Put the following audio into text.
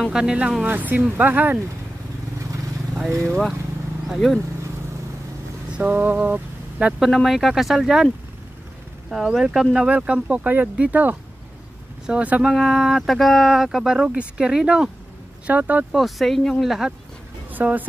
Ang kanilang simbahan. Aywa. Ayun. So, lahat po na may kakasal dyan, welcome na welcome po kayo dito. So, sa mga taga Cabarroguis Quirino, shout out po sa inyong lahat. So,